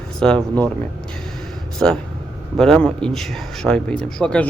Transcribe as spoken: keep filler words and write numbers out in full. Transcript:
Все в нормі. Все, беремо інші шайби, йдемо. Покажу.